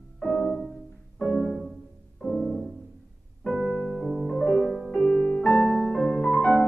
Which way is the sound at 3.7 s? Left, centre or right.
Centre.